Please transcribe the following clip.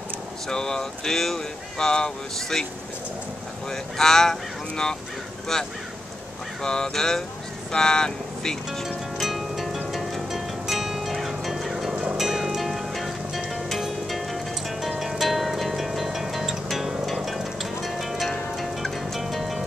So I'll do it while we're sleeping. That way I will not regret my father's defining feature.